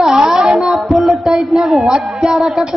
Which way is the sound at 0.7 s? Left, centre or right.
Centre.